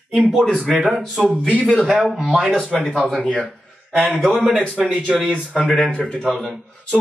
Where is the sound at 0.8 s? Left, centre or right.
Centre.